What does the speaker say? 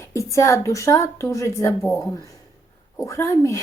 І ця душа тужить за Богом. У храмі.